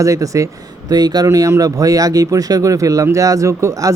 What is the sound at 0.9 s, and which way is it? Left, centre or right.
Speech, right.